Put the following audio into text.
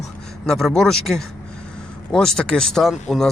На приборочки. Ось такий стан у нас.